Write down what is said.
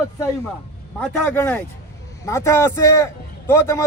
લોકશાહીમાં માથા ગણાય છે. માથા હશે તો તમારું.